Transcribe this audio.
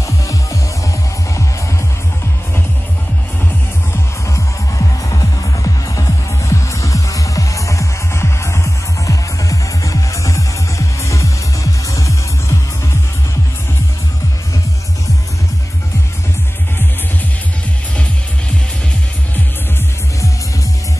(no speech)